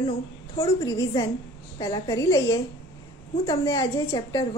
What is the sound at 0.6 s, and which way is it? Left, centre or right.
A woman's voice, centre.